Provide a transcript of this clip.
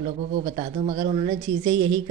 लोगों को बता दूं, मगर उन्होंने चीज़ें यही।